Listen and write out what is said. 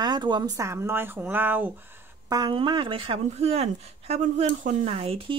รวม3นอยของเรา ปังมากเลยค่ะเพื่อนๆ ถ้าเพื่อนๆคนไหนที่